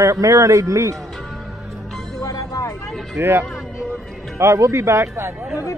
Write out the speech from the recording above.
Marinated meat. This is what I like. Yeah. All right, we'll be back. We'll be